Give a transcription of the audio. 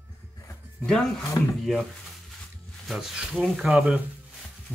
Dann haben wir das Stromkabel.